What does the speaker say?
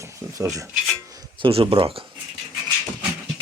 Це вже брак.